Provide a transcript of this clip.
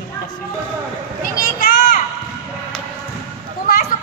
Hingi ka! Pumasok.